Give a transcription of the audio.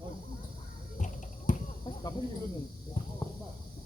나 81년.